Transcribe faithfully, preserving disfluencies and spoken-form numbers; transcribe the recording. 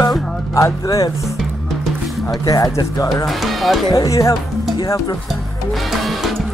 Andres. Okay, I just got around. Okay. Hey, you help. You help.